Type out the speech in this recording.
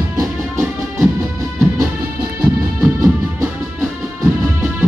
(no speech)